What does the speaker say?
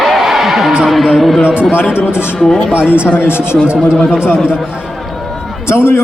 감사합니다. 여러분들 앞으로 많이 들어주시고 많이 사랑해 주십시오. 정말 정말 감사합니다. 자, 오늘.